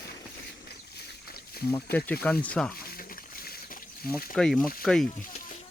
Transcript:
मक्याचे कणसा, मकई मकई.